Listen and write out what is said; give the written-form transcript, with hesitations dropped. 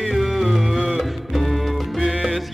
Μου πες.